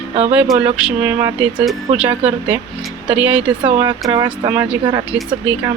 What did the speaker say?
वैभवलक्ष्मी मातेचं पूजा करते. तर या इथे 11:15 वाजता माझी घरातली सगळी कामं.